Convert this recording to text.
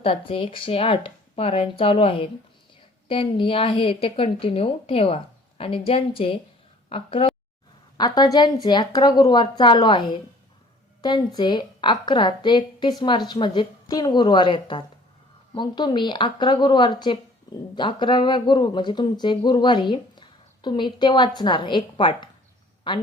दत्ताचे 108 पारायण चालू आहेत, त्यांनी आहे ते कंटिन्यू ठेवा. आणि ज्यांचे 11 गुरुवार चालू आहेत त्यांचे 11 ते 31 मार्चमध्ये 3 गुरुवार येतात. मग तुम्ही 11 गुरुवारचे 11व्या गुरु म्हणजे तुमचे गुरुवारी तुम्ही ते वाचणार एक पाठ. आणि.